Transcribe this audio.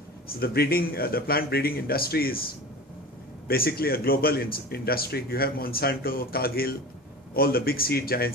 So the plant breeding industry is basically a global industry. You have Monsanto, Cargill, all the big seed giants.